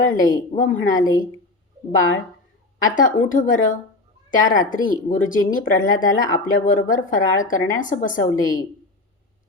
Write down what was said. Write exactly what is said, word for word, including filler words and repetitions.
व म्हणाले, बाळ, आता उठ बरं. त्या रात्री गुरुजींनी प्रल्हादाला आपल्याबरोबर फराळ करण्यास बसवले.